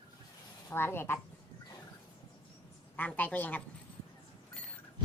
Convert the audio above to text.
เพราะว่ามันจะตัด ตามใจตัวเองครับ